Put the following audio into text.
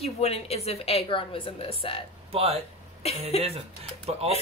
You wouldn't is if Aggron was in this set. But, and it isn't. But also.